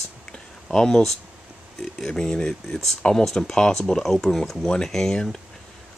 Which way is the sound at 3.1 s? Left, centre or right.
Centre.